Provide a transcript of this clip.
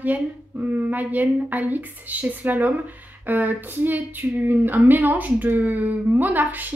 Mayenne Alix chez Slalom, qui est un mélange de monarchie.